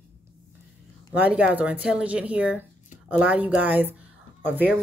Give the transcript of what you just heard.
A lot of you guys are intelligent here. A lot of you guys are very